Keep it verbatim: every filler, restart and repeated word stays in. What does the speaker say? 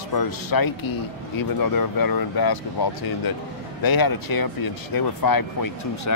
Spurs' psyche, even though they're a veteran basketball team, that they had a championship. They were five point two seconds.